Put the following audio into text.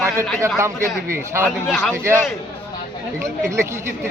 মাটির টাকার দাম কে দিবি সারাদিন বসে থেকে? এগুলো কি কি?